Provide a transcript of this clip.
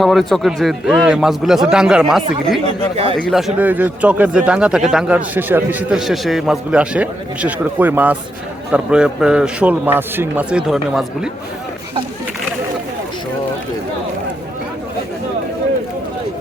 আবার এই চকের যে মাছগুলো আছে, ডাঙ্গার মাছ, এগুলি আসলে যে চকের যে ডাঙ্গা থাকে, ডাঙ্গার শেষে আর কি শীতের শেষে এই মাছগুলি আসে। বিশেষ করে কই মাছ, তারপরে আপনার শোল মাছ, শিং মাছ, এই ধরনের মাছগুলি সব।